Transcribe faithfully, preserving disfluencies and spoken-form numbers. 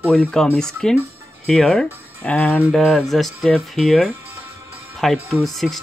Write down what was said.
Welcome screen here, and uh, just tap here five to six.